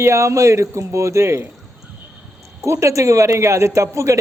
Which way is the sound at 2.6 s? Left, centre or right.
Right.